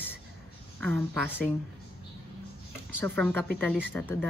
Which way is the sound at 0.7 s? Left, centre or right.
Centre.